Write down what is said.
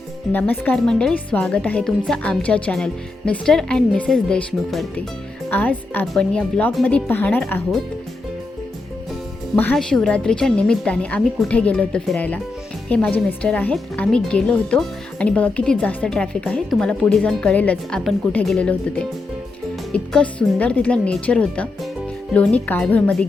नमस्कार मंडळी, स्वागत आहे तुमचं आमच्या channel mister and Mrs देशमुखवरती. आज आपण या ब्लॉगमध्ये पाहणार आहोत महाशिवरात्रीच्या निमित्ताने आम्ही कुठे गेलो होतो फिरायला. हे माझे मिस्टर आहेत. आम्ही गेलो होतो आणि बघा किती जास्त ट्रॅफिक आहे. तुम्हाला पुढे जाऊन कळेलच आपण कुठे गेलेलो होतो ते. इतकं सुंदर तिथलं नेचर होतं. लोणी काळभोरमध्ये.